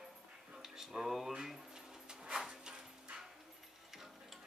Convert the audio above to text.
Slowly.